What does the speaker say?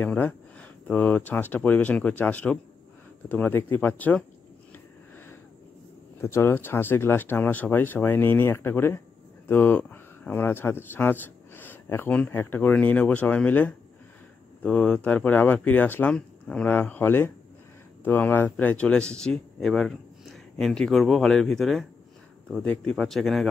আমরা তো ছাঁচটা পরিবেশন করছে আশরফ, তো তোমরা দেখতেই পাচ্ছ। তো চলো ছাঁচের গ্লাসটা আমরা সবাই সবাই নিয়ে নিই একটা করে। তো আমরা ছাঁচ এখন একটা করে নিয়ে নেবো সবাই মিলে। তো তারপরে আবার ফিরে আসলাম আমরা হলে। তো আমরা প্রায় চলে এসেছি, এবার এন্ট্রি করব হলের ভিতরে। তো দেখতেই পাচ্ছ এখানে।